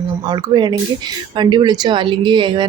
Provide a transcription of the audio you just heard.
അവൾക്ക് വേണമെങ്കിൽ വണ്ടി വിളിച്ചോ അല്ലെങ്കിൽ.